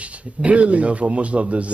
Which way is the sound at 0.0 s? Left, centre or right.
Right.